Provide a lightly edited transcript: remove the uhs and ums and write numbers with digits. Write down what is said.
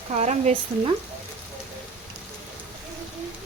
కారం వేస్తున్నా.